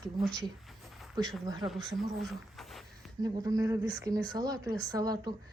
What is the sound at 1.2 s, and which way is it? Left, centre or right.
Speech, centre.